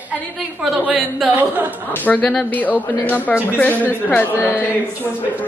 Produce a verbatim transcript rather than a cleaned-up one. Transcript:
Anything for the win, though. We're gonna be opening up our Christmas presents.